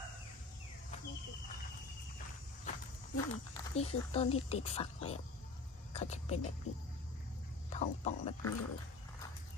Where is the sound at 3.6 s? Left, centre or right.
Centre.